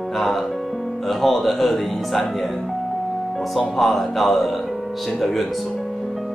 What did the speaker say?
那而后的2013年，我送画来到了新的院所。